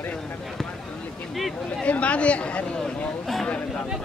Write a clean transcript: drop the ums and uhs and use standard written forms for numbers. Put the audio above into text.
ए बाद।